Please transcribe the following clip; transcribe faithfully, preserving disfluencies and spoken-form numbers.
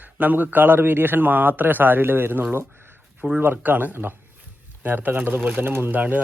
നമുക്ക് colour variation മാത്രമേ സാരിയിൽ വരുന്നുള്ളൂ. ഫുൾ വർക്കാണ് കേട്ടോ. നേരത്തെ കണ്ടതുപോലെ തന്നെ മുന്താണി.